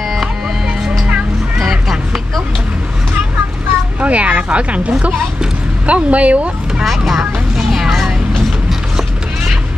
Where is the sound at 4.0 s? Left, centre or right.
Right.